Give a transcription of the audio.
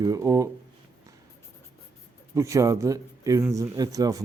Bu kağıdı evinizin etrafında.